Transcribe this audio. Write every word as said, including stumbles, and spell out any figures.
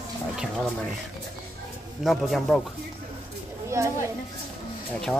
I count all the money. No, porque I'm broke. You know what? I count.